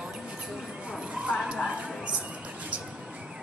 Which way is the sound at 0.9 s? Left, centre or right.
Right.